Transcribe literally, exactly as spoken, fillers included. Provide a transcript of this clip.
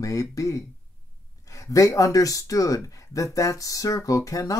May be. They understood that that circle cannot.